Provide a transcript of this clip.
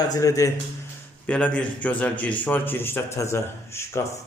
Təcilidir. Belə bir gözəl giriş var. Girişdə təzə şkaf.